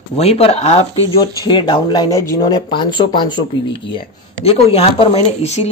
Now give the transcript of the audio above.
वहीं पर आपकी जो 6 डाउनलाइन है जिन्होंने 500-500 पीवी की है, देखो यहाँ पर मैंने इसीलिए।